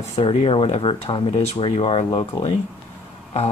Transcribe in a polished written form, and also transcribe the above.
30 or whatever time it is where you are locally.